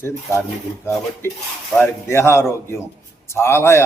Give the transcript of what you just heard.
కార్మికులు కాబట్టి వారికి దేహారోగ్యం చాలా.